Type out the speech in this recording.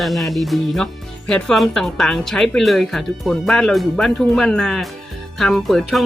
ารณาดีๆเนาะแพลตฟอร์มต่างๆ ใช้ไปเลยค่ะทุกคนบ้านเราอยู่บ้านทุ่งบ้านนาทำเปิดช่อง